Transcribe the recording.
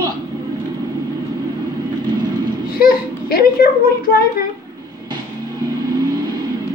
You gotta be careful when you're driving.